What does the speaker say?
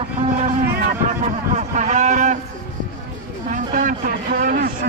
Prima linea proprio di questa gara. Intanto giovanissimo.